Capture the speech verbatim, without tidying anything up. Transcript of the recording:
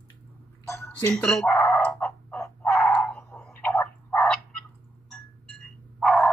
Sentro.